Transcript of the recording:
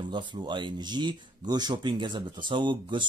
مضاف له ing. Go shopping يذهب للتسوق. Go.